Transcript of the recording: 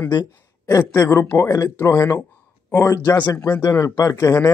Este grupo electrógeno hoy ya se encuentra en el Parque General.